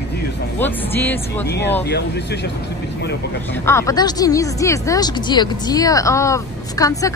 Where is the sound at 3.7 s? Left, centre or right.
Centre.